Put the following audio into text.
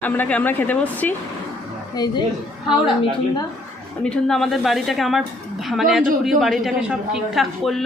আমরা খেতে বসছি। এই যে হাওড়া মিঠুনদা আমাদের বাড়িটাকে, আমার মানে এত প্রিয় বাড়িটাকে সব ঠিকঠাক করলো।